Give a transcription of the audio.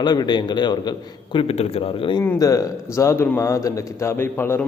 விடயங்களை அவர்கள் குறிப்பிட்டிருக்கிறார்கள். இந்த ஜாதுல் மஆத் என்ற கிதாபை பலரும்